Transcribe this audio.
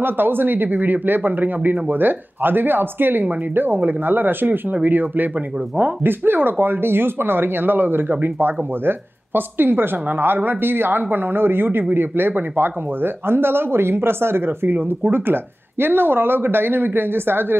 1080p video play பண்ணுறீங்க அப்படின்னும் போது அதுவே அப்ஸ்கேலிங் பண்ணிட்டு உங்களுக்கு நல்ல ரெசல்யூஷனில் வீடியோ ப்ளே பண்ணி கொடுக்கும். டிஸ்பிளேயோட குவாலிட்டி யூஸ் பண்ண வரைக்கும் எந்த அளவுக்கு இருக்குது அப்படின்னு பார்க்கும்போது ஃபர்ஸ்ட் இம்ப்ரெஷன், நான் நார்மலாக டிவி ஆன் பண்ணோன்னே ஒரு YouTube video play பண்ணி பார்க்கும்போது அந்த அளவுக்கு ஒரு இம்ப்ரெஸ்ஸாக இருக்கிற ஃபீல் வந்து கொடுக்கல. என்ன ஓரளவுக்கு dynamic range, saturation.